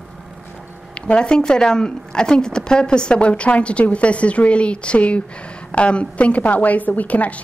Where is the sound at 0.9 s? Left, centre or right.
Centre.